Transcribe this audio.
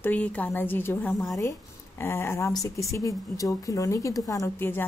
तो ये कान्हा जी जो है हमारे आराम से किसी भी जो खिलौने की दुकान होती है जहाँ।